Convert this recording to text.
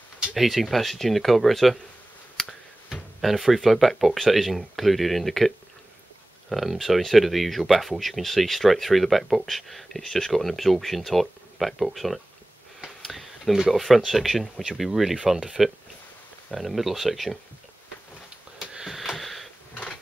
Heating passage in the carburettor and a free flow back box that is included in the kit. So instead of the usual baffles, you can see straight through the back box. It's just got an absorption type back box on it. Then we've got a front section, which will be really fun to fit, and a middle section.